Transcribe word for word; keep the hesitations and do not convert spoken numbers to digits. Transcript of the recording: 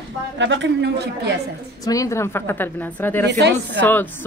راه باقي منهم شي بياسات. ثمانين درهم فقط البنات، راه دايرة فيهم ال solde.